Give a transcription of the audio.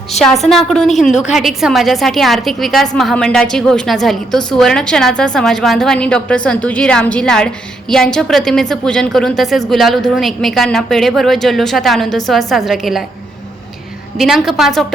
शासनाकडून हिंदू खाटीक समाजासाठी आर्थिक विकास महामंडळाची घोषणा झाली. तो सुवर्ण क्षणाचा समाजबांधवांनी डॉक्टर संतुजी रामजी लाड यांच्या प्रतिमेचं पूजन करून तसेच गुलाल उधळून एकमेकांना पेढे भरवत जल्लोषात आनंदोत्सवात साजरा केला आहे. दिनांक 5 ऑक्टोबर.